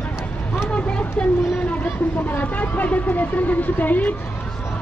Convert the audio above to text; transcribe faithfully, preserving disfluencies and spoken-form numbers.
Am o boxă în mână, n-aveți cum să mă ratați. Haideți să ne strângem și pe aici.